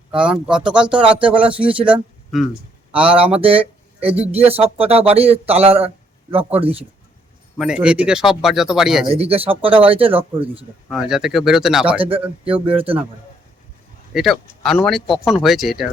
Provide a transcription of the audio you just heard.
কারণ গতকাল তো রাত্রেবেলা শুয়েছিলাম। আর আমাদের এদিক দিয়ে সব কটা বাড়ি তালা লক করে দিয়েছিল। মানে এইদিকে সব বাড়ি, যত বাড়ি আছে। এদিকে সব কটা বাড়িতে লক করে দিয়েছিল। হ্যাঁ, যাতে কেউ বেরোতে না পারে। যাতে কেউ বেরোতে না পারে। এটা আনুমানিক কখন হয়েছে এটা?